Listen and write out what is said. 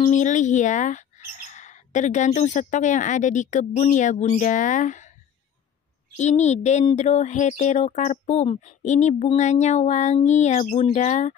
Milih ya, tergantung stok yang ada di kebun ya Bunda. Ini Dendro heterocarpum, ini bunganya wangi ya Bunda.